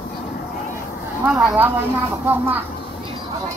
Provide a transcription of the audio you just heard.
มาหลายแล้วมากับพ่อมาก